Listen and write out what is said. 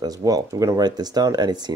as well. So we're going to write this down, and it seems